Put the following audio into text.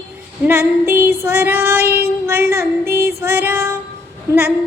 நந்தீஸ்வரா எங்கள் நந்தீஸ்வரா.